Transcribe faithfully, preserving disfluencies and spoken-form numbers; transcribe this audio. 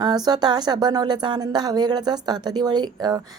स्वतः अशा बनवल्याचा आनंद हा वेगळाच असतो. आता दिवाळी.